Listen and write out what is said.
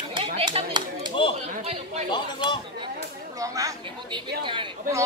2-1 ลง ลองนะ